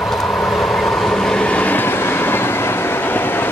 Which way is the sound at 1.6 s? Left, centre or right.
Left.